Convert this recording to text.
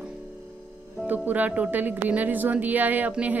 तो पूरा totally greenery zone दिया है अपने।